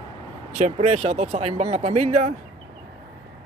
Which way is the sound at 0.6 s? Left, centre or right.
Right.